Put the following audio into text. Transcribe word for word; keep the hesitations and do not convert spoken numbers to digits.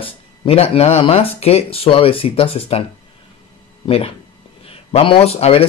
Mira, nada más que suavecitas están. Mira, vamos a ver.